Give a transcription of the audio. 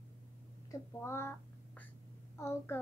The blocks all go.